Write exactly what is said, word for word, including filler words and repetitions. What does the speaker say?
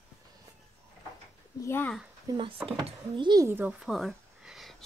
Yeah, we must get rid of her.